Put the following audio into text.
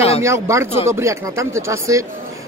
Ale miał bardzo dobry, jak na tamte czasy,